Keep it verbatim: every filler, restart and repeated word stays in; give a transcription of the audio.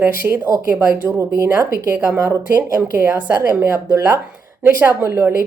Rasheed, O K Baiju, Rubina, P K Kamaruddin, M K Yasar, M A Abdulla, Nishab Mulloli.